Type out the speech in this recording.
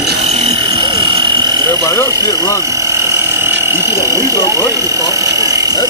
Everybody else shit running. You see that? He's up under the car.